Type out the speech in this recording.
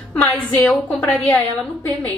Mas eu compraria ela no P mesmo.